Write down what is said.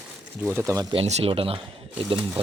જુઓ છો તમે, પેન્સિલ વટાણા એકદમ.